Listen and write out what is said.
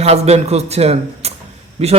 Husband খুঁজছেন। বিষয়।